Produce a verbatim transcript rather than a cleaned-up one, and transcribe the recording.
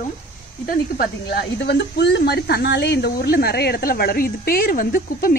இதை நிக்கு பாத்தீங்களா, இது வந்து புல்லு மாதிரி தன்னாலே இந்த ஊர்ல நிறைய இடத்துல வளரும். இது பேர் வந்து குப்பை.